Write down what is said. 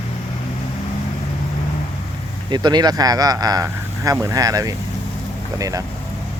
นี่ตัวนี้ราคาก็55,000นะพี่ ตัวนี้นะ